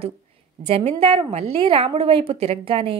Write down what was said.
జమీందారు మళ్ళీ రాముడి వైపు తిరగ్గానే.